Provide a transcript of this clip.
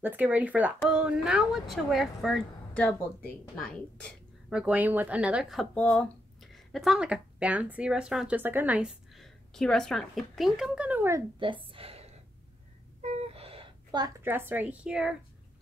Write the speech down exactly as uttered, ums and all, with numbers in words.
Let's get ready for that. So now what to wear for double date night. We're going with another couple. It's not like a fancy restaurant, just like a nice, cute restaurant. I think I'm gonna wear this eh, black dress right here.